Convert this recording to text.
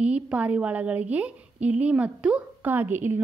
ಈ ಪಾರಿವಾಳಗಳಿಗೆ ಇಲಿ ಮತ್ತು ಕಾಗೆ. ಇಲ್ಲಿ.